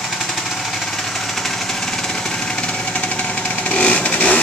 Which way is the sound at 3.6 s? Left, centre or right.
Left.